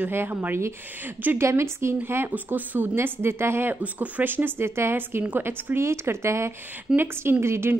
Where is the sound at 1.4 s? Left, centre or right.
Right.